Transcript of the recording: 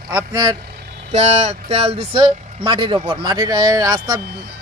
আপনার তেল দিছে মাটির ওপর, মাটির রাস্তা।